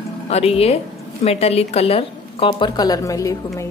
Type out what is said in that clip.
और ये metallic colour, copper colour में ली हूँ मैं।